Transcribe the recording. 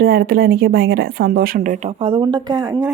ഒരു കാര്യത്തിൽ എനിക്ക് ഭയങ്കര സന്തോഷമുണ്ട് കേട്ടോ. അപ്പോൾ അതുകൊണ്ടൊക്കെ അങ്ങനെ.